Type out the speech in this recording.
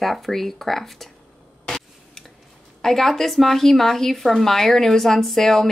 Fat-free Kraft. I got this mahi-mahi from Meijer and it was on sale.